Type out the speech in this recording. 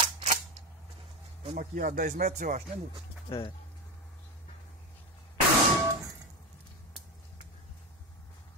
Estamos aqui a 10 metros, eu acho, né, Lucas? É.